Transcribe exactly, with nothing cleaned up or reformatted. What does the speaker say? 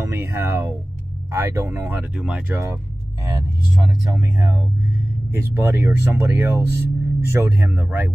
Me how I don't know how to do my job, and he's trying to tell me how his buddy or somebody else showed him the right